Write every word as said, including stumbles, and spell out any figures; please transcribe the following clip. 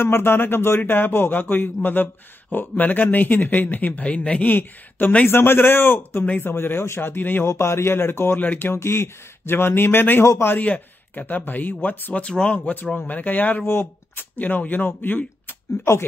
मर्दाना कमजोरी टाइप होगा कोई, मतलब। मैंने कहा नहीं नहीं नहीं भाई नहीं, तुम नहीं समझ रहे हो, तुम नहीं समझ रहे हो, शादी नहीं हो पा रही है लड़कों और लड़कियों की, जवानी में नहीं हो पा रही है। कहता भाई what's what's wrong what's wrong। मैंने कहा यार वो you know you know you okay।